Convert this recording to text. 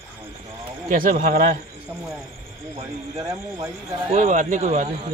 कैसे भाग रहा है। कोई बात नहीं, कोई बात नहीं।